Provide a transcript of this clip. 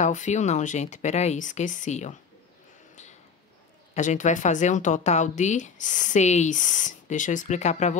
O fio não, gente, peraí, esqueci, ó. A gente vai fazer um total de 6. Deixa eu explicar pra